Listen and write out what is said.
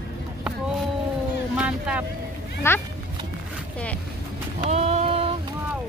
Oh, mantap. Nah. Cek. Oh, wow.